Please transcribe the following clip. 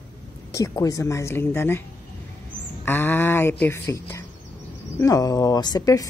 Que coisa mais linda, né? Ah, é perfeita. Nossa, é perfeita.